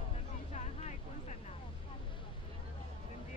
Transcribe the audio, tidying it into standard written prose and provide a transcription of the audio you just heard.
Din Shanghai, cum să n-am? Sunt.